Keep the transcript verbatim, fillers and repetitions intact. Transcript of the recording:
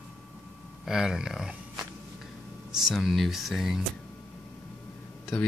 I don't know. Some new thing. W.